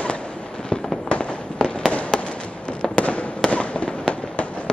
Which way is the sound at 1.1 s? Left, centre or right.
Left.